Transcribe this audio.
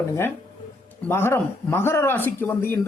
பண்ணுங்க. மகர ராசிக்கு வந்து இன்று